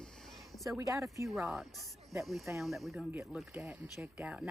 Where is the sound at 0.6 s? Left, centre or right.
Centre.